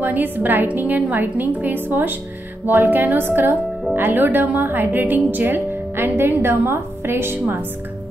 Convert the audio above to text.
One is brightening and whitening face wash, Volcano scrub, Aloe Derma hydrating gel and then Dermafresh mask.